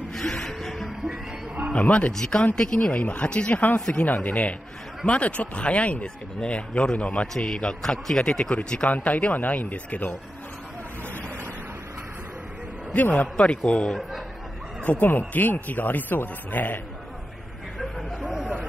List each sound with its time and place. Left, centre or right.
0.1 s a sound: centre
1.7 s speech: left
2.1 s a man's voice: centre
2.9 s speech: left
7.3 s a man's voice: centre
8.9 s speech: left
12.9 s speech: left
14.9 s speech: left
18.2 s speech: centre